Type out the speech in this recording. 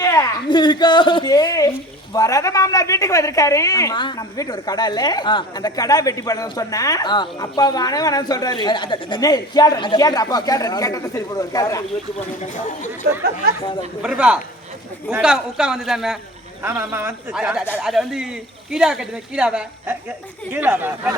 டேய், வராத மாமனார் வீட்டுக்கு வந்திருக்காரு. நம்ம வீட்டு ஒரு கடை இல்ல, அந்த கடை வெட்டி போடணும்னு சொன்னா அப்பா வானே வேணாம்னு சொல்றாரு. என்ன கேள்றா, நீ கேள்றா, அப்பா கேள்றா, நீ கேட்டா சரி போடுவார், கேள்றா. பிரபா, உக்கா உக்கா வந்துதாமே. ஆமா ஆமா, வந்து. அத வந்து கீழா கட்டுமே, கீழாவ. கீழாவா?